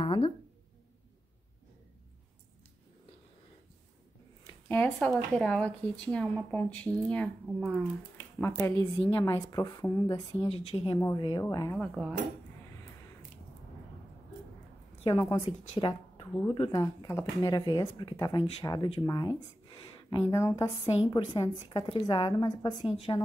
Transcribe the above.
Essa lateral aqui tinha uma pontinha, uma pelezinha mais profunda, assim, a gente removeu ela agora. Que eu não consegui tirar tudo daquela primeira vez, porque tava inchado demais. Ainda não tá 100% cicatrizado, mas o paciente já não